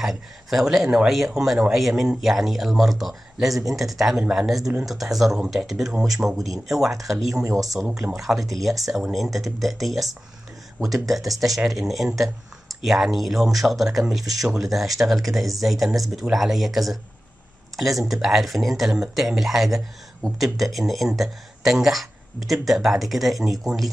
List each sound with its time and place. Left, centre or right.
0.0 s speech: centre
7.4 s speech: right
7.9 s speech: centre